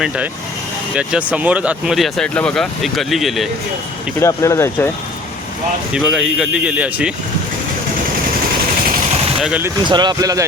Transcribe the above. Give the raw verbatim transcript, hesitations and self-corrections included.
आहे. त्याच्या समोरच आतमध्ये या साईडला बघा एक गल्ली गेली आहे, तिकडे आपल्याला जायचं आहे. ही बघा, ही गल्ली गेली अशी. या गल्लीतून सरळ आपल्याला जायचं.